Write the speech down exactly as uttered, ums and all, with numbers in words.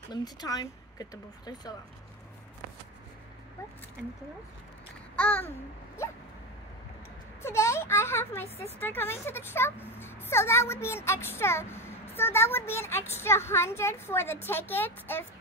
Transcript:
Limited time. Get them before they sell out. What? Anything else? Um, yeah. Today I have my sister coming to the show, so that would be an extra. So that would be an extra hundred for the tickets if.